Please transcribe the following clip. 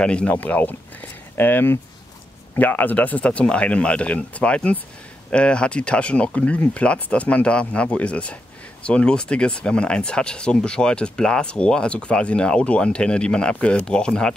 Kann ich noch brauchen. Ja, also das ist da zum einen mal drin. Zweitens hat die Tasche noch genügend Platz, dass man da, na, wo ist es? So ein lustiges, wenn man eins hat, so ein bescheuertes Blasrohr, also quasi eine Autoantenne, die man abgebrochen hat.